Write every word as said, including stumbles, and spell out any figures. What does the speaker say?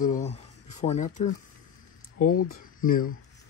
Little before and after, old, new.